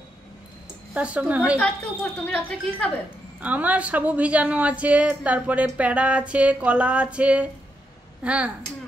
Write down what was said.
তার সঙ্গে তোমার তো আজকে উপোস, তুমি রাত্রে কি খাবে? আমার সাবু ভিজানো আছে, তারপরে প্যাড়া আছে, কলা আছে, হ্যাঁ।